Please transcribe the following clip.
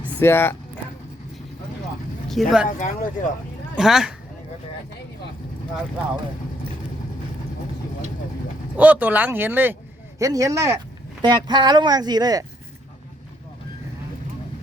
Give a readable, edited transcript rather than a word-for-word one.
เสือ คิดว่า กลางเลยที่หรอ ฮะ โอ้ ตัวหลังเห็นเลย เห็นเลย แตกพาลงมาสิเลย